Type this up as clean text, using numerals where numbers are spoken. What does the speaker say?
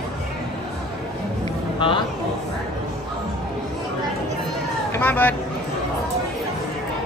Huh? Come on, bud.